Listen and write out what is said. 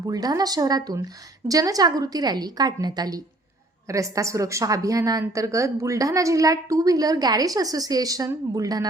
बुलढाणा शहरातून जनजागृती रॅली काढण्यात आली. रस्ता सुरक्षा अभियानाअंतर्गत बुलढाणा जिल्हा two wheeler garage association, Buldhana.